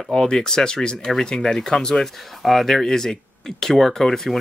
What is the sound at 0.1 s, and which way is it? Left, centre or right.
Speech, centre.